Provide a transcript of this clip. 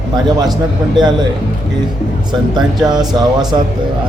माझ्या वाचनात पण ते आलं आहे की संतांच्या सहवासात.